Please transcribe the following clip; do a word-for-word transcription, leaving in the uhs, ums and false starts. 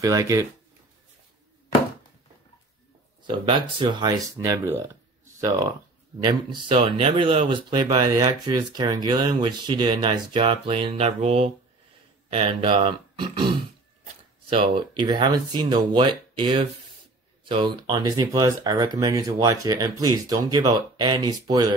Feel like it. So back to Heist Nebula. So, Neb- so Nebula was played by the actress Karen Gillan, which she did a nice job playing that role. And um, so if you haven't seen the What If, so on Disney Plus, I recommend you to watch it. And please don't give out any spoilers.